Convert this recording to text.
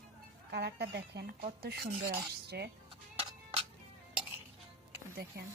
কালারটা দেখেন কত সুন্দর আসছে, দেখেন।